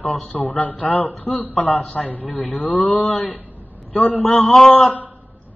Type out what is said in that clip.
ຕໍ່ສູ້ດັ່ງກ່າວ ຖືກປະລາໄຊເລື້ອຍໆ ຈົນມາຮອດ